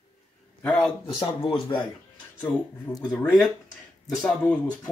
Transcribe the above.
How the stop voltage value. So with the red, the stop voltage was